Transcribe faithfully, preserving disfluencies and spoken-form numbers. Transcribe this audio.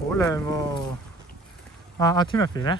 好靚喎！阿阿 Timothy 咧？